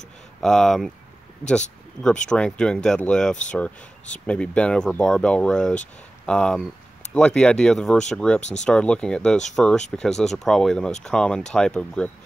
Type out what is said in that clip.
Just grip strength, doing deadlifts or maybe bent over barbell rows. I like the idea of the VersaGrips and started looking at those first because those are probably the most common type of grip